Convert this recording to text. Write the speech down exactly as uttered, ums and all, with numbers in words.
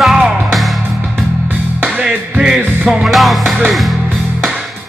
Les dés sont lancés.